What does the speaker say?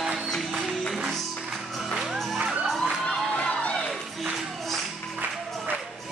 Please.